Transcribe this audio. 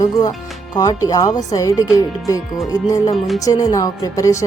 ಮಲಗುವ ಕಾಟ್ ಯಾವ ಸೈಡ್ಗೆ ಇಡಬೇಕು, ಇದನ್ನೆಲ್ಲ ಮುಂಚೆನೇ ನಾವು ಪ್ರಿಪರೇಷನ್.